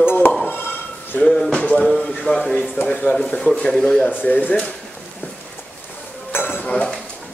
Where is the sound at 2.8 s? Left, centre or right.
Left.